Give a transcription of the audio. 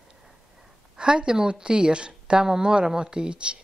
Hajdemo u Tir, tamo moramo otići.